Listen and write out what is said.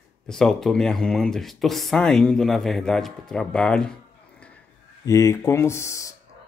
Pessoal, tô me arrumando, estou saindo, na verdade, para o trabalho. E como